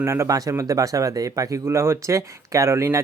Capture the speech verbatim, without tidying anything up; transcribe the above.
অন্যান্য বাঁশের মধ্যে বাসা বাঁধে। এই পাখিগুলো হচ্ছে ক্যারোলিনা।